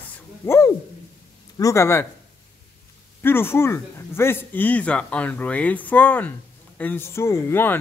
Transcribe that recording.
Whoa! Look at that. Beautiful. This is an Android phone. And so one.